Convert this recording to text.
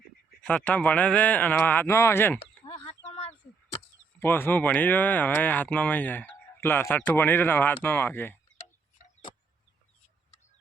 છઠ્ઠામાં ભણે છે અને હવે હાથમાં આવશે ને? પોસમું ભણી રહ્યો, હવે હાથમાં જાય. એટલે છઠ્ઠું ભણી રહ્યો ને હવે હાથમાં આવશે.